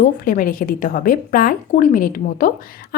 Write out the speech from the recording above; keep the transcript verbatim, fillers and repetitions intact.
লো ফ্লেমে রেখে দিতে হবে প্রায় কুড়ি মিনিট মতো।